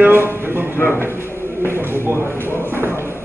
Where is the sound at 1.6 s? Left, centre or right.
Right.